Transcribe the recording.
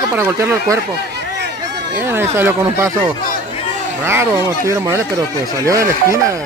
Para golpearlo al cuerpo. Bien, ahí salió con un paso raro Tigre Morales, pero pues salió de la esquina.